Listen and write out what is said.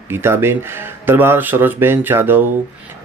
Gitaben Darbar, Sarojben Jadav.